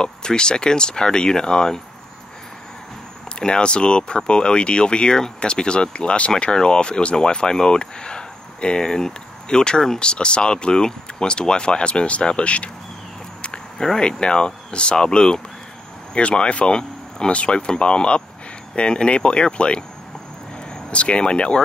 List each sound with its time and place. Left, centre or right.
0.0 s speech: centre
3.3 s speech: left
13.4 s a sound: left
13.9 s speech: left
20.9 s speech: left